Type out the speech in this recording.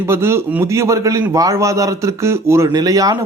என்பது முதியவர்களின் வாழ்வாதாரத்திற்கு ஒரு நிலையான